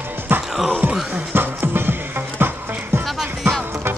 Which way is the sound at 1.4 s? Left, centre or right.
Right.